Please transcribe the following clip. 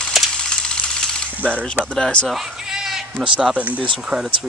The battery's about to die, so I'm gonna stop it and do some credits for